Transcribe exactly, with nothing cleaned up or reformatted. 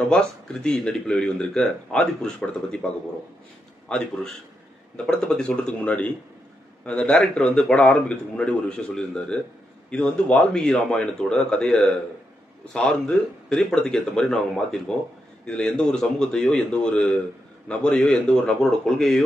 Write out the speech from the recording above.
பிரபாஸ் கிருதி நடிப்பில் வெளிவந்திருக்க ஆதிபுருஷ் படத்தை பற்றி பார்க்க போகிறோம். ஆதிபுருஷ் இந்த படத்தை பற்றி சொல்கிறதுக்கு முன்னாடி அந்த டைரக்டர் வந்து படம் ஆரம்பிக்கிறதுக்கு முன்னாடி ஒரு விஷயம் சொல்லியிருந்தார். இது வந்து வால்மீகி ராமாயணத்தோட கதையை சார்ந்து திரைப்படத்துக்கு ஏற்ற மாதிரி நாங்கள் மாற்றிருக்கோம். இதில் எந்த ஒரு சமூகத்தையோ எந்த ஒரு நபரையோ எந்த ஒரு நபரோட கொள்கையையோ